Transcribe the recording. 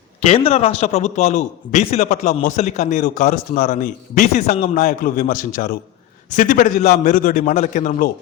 కేంద్ర రాష్ట్ర ప్రభుత్వాలు బీసీల పట్ల మొసలి కన్నీరు కారుస్తున్నారని బీసీ సంఘం నాయకులు విమర్శించారు. సిద్దిపేట జిల్లా మిరుదొడ్డి మండల కేంద్రంలో